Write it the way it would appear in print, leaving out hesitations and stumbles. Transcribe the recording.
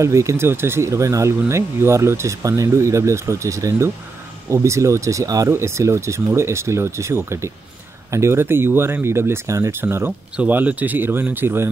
Vacancy వచ్చేసి 24 ఉన్నాయి. యూఆర్లో వచ్చేసి 12, ఈడబ్ల్యూఎస్లో వచ్చేసి 2, ఓబీసీలో వచ్చేసి 6, ఎస్సీలో వచ్చేసి 3, ఎస్టీలో వచ్చేసి 1. అండ్ ఎవరైతే you're and EWS candidates ఉన్నారో సో వాళ్ళు వచ్చేసి 20 నుంచి 28.